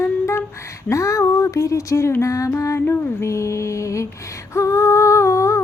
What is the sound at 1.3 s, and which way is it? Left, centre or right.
Speech, left.